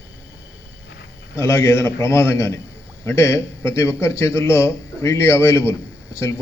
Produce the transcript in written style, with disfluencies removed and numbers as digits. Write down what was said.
అలాగే ఏదైనా ప్రమాదం కానీ, అంటే ప్రతి ఒక్కరి చేతుల్లో freely available cell.